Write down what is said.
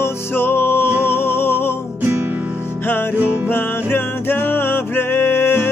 Aroma agradable.